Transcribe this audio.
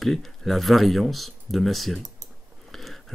La variance de ma série.